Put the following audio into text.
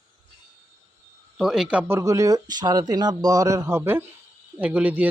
তো এই কাপড়গুলি 3.5 হাত বহরের হবে। এগুলি দিয়ে।